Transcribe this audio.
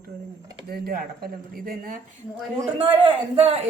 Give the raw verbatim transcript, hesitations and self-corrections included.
ഇതിന്റെ അടപ്പെല്ലാം കൂടി ഇതെന്നാ കൂട്ടുന്നവര് എന്താ?